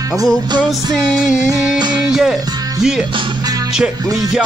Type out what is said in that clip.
I won't proceed, yeah. Check me out.